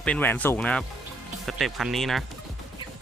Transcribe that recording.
เป็นแหวนสูงนะครับ สเต็ปคันนี้นะ